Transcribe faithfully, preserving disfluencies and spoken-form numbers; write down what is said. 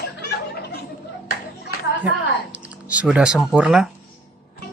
Ya, sudah sempurna.